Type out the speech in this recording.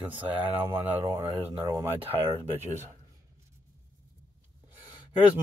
Can say I know another one. Here's another one of my tires, bitches. Here's